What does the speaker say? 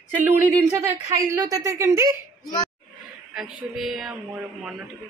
ସେ ଲୁଣି ଜିନିଷ ତ ଖାଇଲୁ ତତେ କେମିତି? ଆକ୍ଚୁଆଲି ମୋର ମନ ଟିକେ।